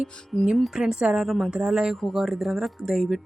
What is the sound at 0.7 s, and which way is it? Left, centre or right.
Speech, centre.